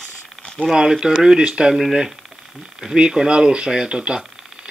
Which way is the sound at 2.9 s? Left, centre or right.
Right.